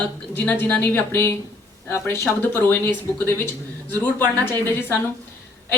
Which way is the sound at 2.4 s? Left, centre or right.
Left.